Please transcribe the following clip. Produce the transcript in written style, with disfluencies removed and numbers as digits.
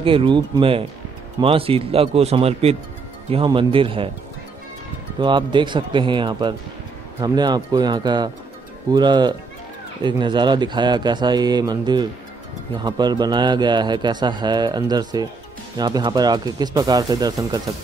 के रूप में माँ शीतला को समर्पित यह मंदिर है। तो आप देख सकते हैं यहाँ पर हमने आपको यहाँ का पूरा एक नज़ारा दिखाया, कैसा ये मंदिर यहाँ पर बनाया गया है, कैसा है अंदर से, यहाँ पर आके किस प्रकार से दर्शन कर सकते।